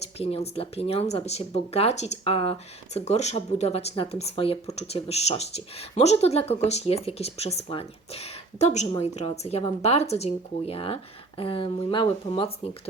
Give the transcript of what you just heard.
Pieniądz dla pieniądza, by się bogacić, a co gorsza budować na tym swoje poczucie wyższości. Może to dla kogoś jest jakieś przesłanie. Dobrze, moi drodzy, ja Wam bardzo dziękuję. Mój mały pomocnik, który